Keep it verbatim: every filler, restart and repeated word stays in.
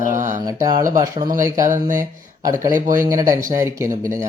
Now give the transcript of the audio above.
അങ്ങോട്ട് ആള് ഭക്ഷണമൊന്നും കഴിക്കാതെ നിന്ന് അടുക്കളയിൽ പോയി ഇങ്ങനെ ടെൻഷനായിരിക്കുന്നു. പിന്നെ.